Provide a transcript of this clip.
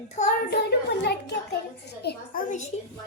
થોડું થોડું પણ નાટક કરે એ હવે.